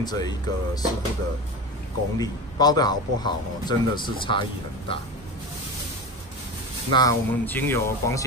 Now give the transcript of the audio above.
着一个师傅的功力，包的好不好哦，真的是差异很大。那我们经由光线。